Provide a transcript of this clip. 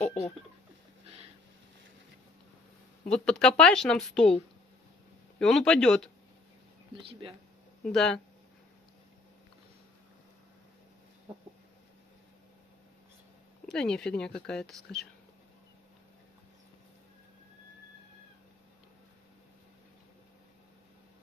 О-о. Вот подкопаешь нам стол, и он упадет. На тебя. Да. Да не, фигня какая-то, скажи.